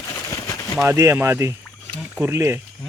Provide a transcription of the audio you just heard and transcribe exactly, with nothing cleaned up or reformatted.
मादी आहे, मादी कुर्ली आहे.